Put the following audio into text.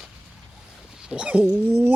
โอ้โห